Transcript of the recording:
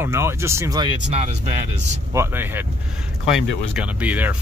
Don't know. It just seems like it's not as bad as what they had claimed it was going to be there.